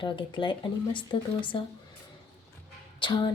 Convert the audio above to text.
घेतला आहे आणि मस्त तो असा छान.